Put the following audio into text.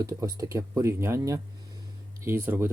Ось таке порівняння і зробити.